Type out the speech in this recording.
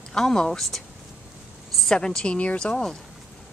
Almost 17 years old.